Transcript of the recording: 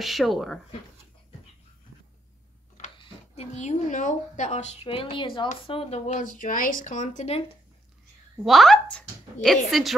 Sure. Did you know that Australia is also the world's driest continent? What? Yeah. It's the